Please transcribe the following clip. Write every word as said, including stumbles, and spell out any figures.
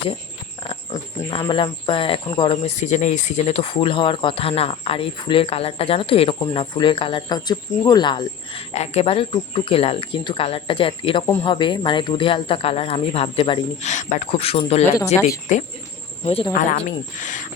যে আমি বললাম এখন গরমের সিজনে, এই সিজনে তো ফুল হওয়ার কথা না। আর এই ফুলের কালারটা জানো তো এরকম না, ফুলের কালারটা হচ্ছে পুরো লাল, একেবারে টুকটুকে লাল। কিন্তু কালারটা যে এরকম হবে, মানে দুধে আলতা কালার, আমি ভাবতে পারিনি। বাট খুব সুন্দর লাগছে দেখতে। আর আমি।